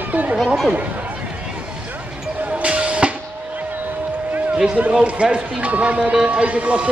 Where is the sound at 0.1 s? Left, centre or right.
Right.